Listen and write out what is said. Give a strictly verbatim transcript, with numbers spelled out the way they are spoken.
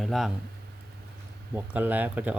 ล่าง บวกกันแล้วก็จะ